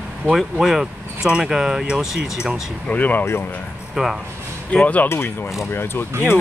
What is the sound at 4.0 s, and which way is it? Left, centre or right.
Speech, centre.